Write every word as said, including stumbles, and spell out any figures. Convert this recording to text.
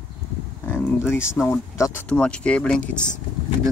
And there is no that too much cabling, it's